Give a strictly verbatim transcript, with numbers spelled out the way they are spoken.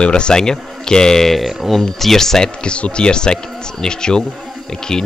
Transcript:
Lembro a senha, que é um tier sete, que sou tier sete neste jogo, aqui.